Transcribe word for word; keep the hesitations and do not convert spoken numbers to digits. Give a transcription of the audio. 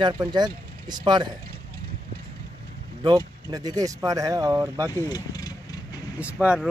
चार पंचायत इस पार है, डोक नदी के इस पार है और बाकी इस पार।